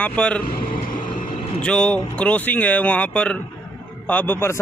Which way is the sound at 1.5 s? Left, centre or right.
Centre.